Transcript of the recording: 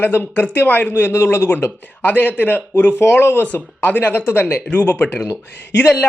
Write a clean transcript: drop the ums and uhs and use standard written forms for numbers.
പലതും കൃത്യമായിരുന്നു എന്നതുള്ളത് കൊണ്ടും അദ്ദേഹത്തിന് ഒരു ഫോളോവേഴ്സും അതിനകത്ത് തന്നെ രൂപപ്പെട്ടിരുന്നു. ഇതെല്ലാം.